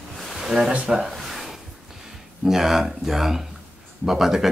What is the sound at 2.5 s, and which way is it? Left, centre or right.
Speech, centre.